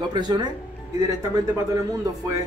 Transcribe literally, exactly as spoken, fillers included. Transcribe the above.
Lo presioné y directamente para Telemundo fue.